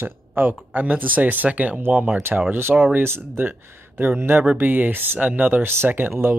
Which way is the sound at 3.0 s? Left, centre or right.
Right.